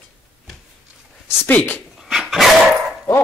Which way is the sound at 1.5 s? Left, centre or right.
Left.